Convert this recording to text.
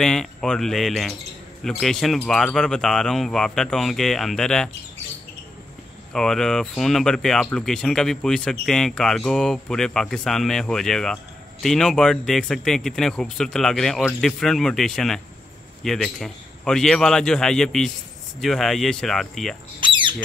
और ले लें। लोकेशन बार बार बता रहा हूँ, वापडा टाउन के अंदर है और फ़ोन नंबर पे आप लोकेशन का भी पूछ सकते हैं। कार्गो पूरे पाकिस्तान में हो जाएगा। तीनों बर्ड देख सकते हैं कितने खूबसूरत लग रहे हैं और डिफरेंट म्यूटेशन है, ये देखें। और ये वाला जो है ये पीस जो है ये शरारती है। ये।